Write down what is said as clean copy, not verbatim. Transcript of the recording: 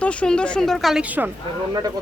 সুন্দর সুন্দর কালেকশন। রন্নাটা।